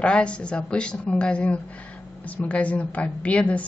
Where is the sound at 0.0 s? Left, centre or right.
Centre.